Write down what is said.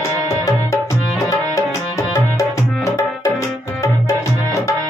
(no speech)